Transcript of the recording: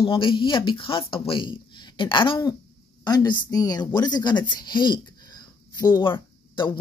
Longer here because of Wade. And I don't understand, what is it going to take for the